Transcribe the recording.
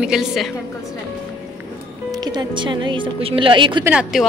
Chemicals है। कितना अच्छा है ना ये सब कुछ, मतलब ये खुद बनाते हो?